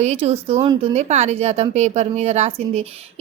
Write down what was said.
చూస్తూ ఉంటుంది పారిజాతం పేపర్ మీద రాసింది.